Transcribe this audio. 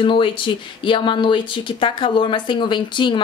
Noite e é uma noite que tá calor, mas tem um ventinho, uma